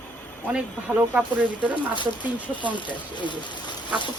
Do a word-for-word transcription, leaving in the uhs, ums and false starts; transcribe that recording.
অনেক ভালো কাপড়ের ভিতরে মাত্র তিনশো পঞ্চাশ। এই যে কাপড়।